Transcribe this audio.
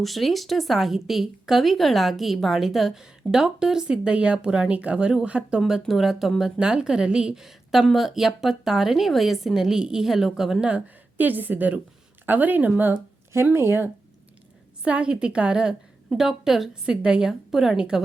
ಶ್ರೇಷ್ಠ ಸಾಹಿತಿ ಕವಿಗಳಾಗಿ ಬಾಳಿದ ಡಾಕ್ಟರ್ ಸಿದ್ದಯ್ಯ ಪುರಾಣಿಕ್ ಅವರು 1994ರಲ್ಲಿ ತಮ್ಮ 76ನೇ ವಯಸ್ಸಿನಲ್ಲಿ ಇಹಲೋಕವನ್ನು ತ್ಯಜಿಸಿದರು. ಅವರೇ ನಮ್ಮ ಹೆಮ್ಮೆಯ ಸಾಹಿತಿಕಾರ ಡಾಕ್ಟರ್ ಸಿದ್ದಯ್ಯ ಪುರಾಣಿಕ್ ಅವರು.